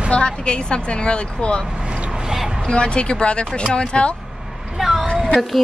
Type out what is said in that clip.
We'll have to get you something really cool. You want to take your brother for show and tell? No. Cookie.